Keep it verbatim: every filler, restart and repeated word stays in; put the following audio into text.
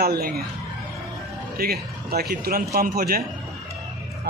डाल लेंगे, ठीक है, ताकि तुरंत पंप हो जाए।